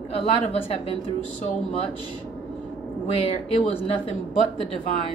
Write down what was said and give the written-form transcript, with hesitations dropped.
A lot of us have been through so much where it was nothing but the divine.